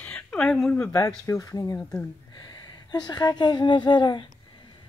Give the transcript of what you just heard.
Maar ik moet mijn buikspieroefeningen nog doen. Dus daar ga ik even mee verder.